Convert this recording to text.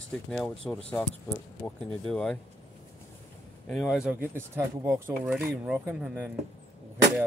Stick now, which sort of sucks, but what can you do, eh? Anyways, I'll get this tackle box all ready and rocking, and then we'll head out.